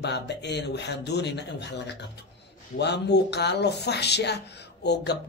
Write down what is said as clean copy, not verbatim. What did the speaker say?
Baaba-eena waxaan doonaynaa in wax laga qabto. Waa muuqaalo faxshi ah oo gab.